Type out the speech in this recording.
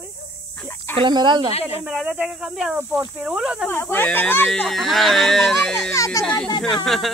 Con la esmeralda. Que la esmeralda te haya cambiado por pirulo, no me acuerdo.